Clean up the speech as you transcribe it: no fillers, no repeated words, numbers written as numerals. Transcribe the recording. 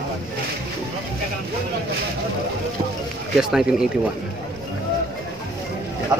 Guess 1981.